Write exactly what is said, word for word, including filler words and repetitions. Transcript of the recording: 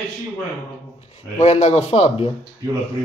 cinque euro. Eh. Vuoi andare con Fabio? Io la prima.